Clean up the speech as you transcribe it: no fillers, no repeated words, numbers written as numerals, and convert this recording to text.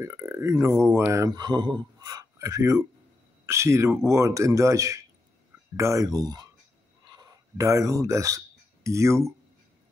You know who I am. If you see the word in Dutch, Duivel. Duivel, that's you.